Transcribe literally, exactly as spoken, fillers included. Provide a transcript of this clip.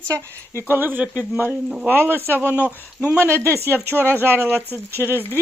І коли вже підмаринувалося воно, ну, в мене десь я вчора жарила це через дві.